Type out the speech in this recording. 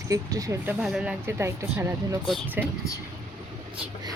একটু শরীরটা ভালো লাগছে, তাই একটু খেলাধুলো করছে।